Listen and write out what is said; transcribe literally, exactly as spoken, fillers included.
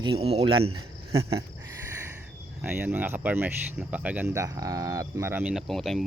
Umuulan. Ayan mga ka-farmers, napakaganda at marami na po tayong.